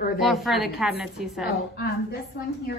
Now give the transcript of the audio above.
Well, for the cabinets, you said. Oh, this one here.